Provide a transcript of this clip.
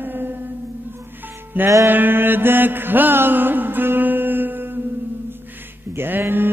Nerede kaldın? Gel.